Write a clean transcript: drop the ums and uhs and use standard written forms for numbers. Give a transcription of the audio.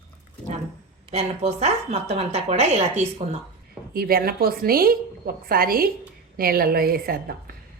వెన్నపూస మొత్తం అంతా కూడా ఇలా తీసుకుందాం. ఈ వెన్నపూసని ఒకసారి నీళ్ళల్లో వేసేద్దాం.